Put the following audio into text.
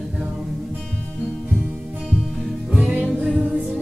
Wearing blues.